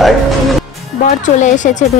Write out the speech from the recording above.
বর চলে এসেছে।